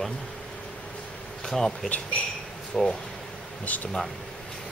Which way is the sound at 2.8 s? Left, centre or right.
Centre.